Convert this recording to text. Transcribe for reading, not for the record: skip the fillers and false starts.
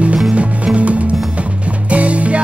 Él se